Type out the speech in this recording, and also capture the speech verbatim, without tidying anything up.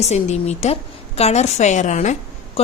Centimetre. Colour fair ആണ്.